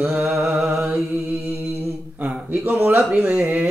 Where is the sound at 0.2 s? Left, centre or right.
Centre.